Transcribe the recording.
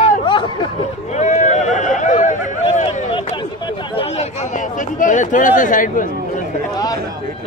थोड़ा सा साइड पर।